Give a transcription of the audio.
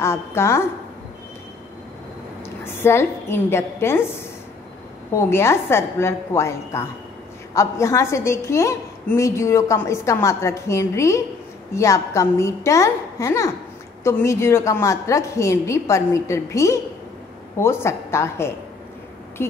आपका self inductance हो गया सर्कुलर कॉइल का। अब यहाँ से देखिए म्यू जीरो का इसका मात्रक हेनरी, ये आपका मीटर है ना, तो म्यू जीरो का मात्रक हेनरी पर मीटर भी हो सकता है। ठीक।